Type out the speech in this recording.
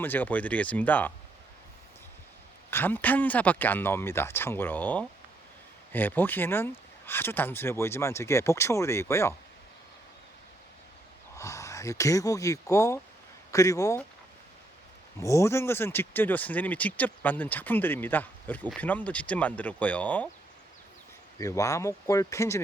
한번 제가 보여드리겠습니다. 감탄사밖에 안 나옵니다. 참고로. 예, 보기에는 아주 단순해 보이지만 저게 복층으로 되어 있고요. 계곡이 있고, 그리고 모든 것은 직접 선생님이 직접 만든 작품들입니다. 이렇게 우편함도 직접 만들었고요. 와목골 펜션.